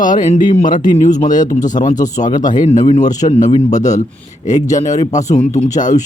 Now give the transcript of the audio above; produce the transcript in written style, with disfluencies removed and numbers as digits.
ND Marathi न्यूजमध्ये तुमचं सर्वांचं स्वागत आहे. नवीन वर्ष, नवीन बदल. 1 जानेवारीपासून तुमच्या आयुष्यात.